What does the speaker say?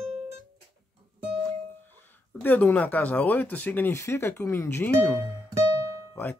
O dedo 1 na casa 8 significa que o mindinho vai